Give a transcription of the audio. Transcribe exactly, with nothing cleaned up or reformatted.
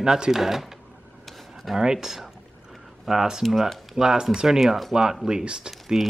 Not too bad. All right, last and, last and certainly not least, the